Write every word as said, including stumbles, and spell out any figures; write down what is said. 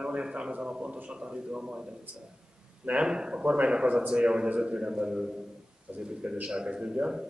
Jól értelmezem a pontos határidő a majd egyszer. Nem, a kormánynak az a célja, hogy az öt éven belül az építkezés elkezdődjön.